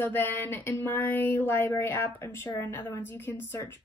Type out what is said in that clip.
So then in my library app, I'm sure in other ones, you can search